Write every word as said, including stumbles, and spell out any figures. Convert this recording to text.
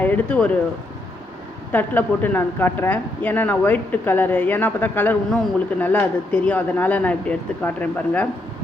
எடுத்து ஒரு தட்டில் போட்டு நான் காட்டுறேன். ஏன்னா நான் ஒயிட்டு கலரு, ஏன்னா அப்போ தான் கலர் இன்னும் உங்களுக்கு நல்லா அது தெரியும். அதனால் நான் இப்படி எடுத்து காட்டுறேன் பாருங்கள்.